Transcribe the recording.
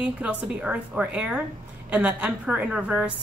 Could also be earth or air. And that Emperor in reverse.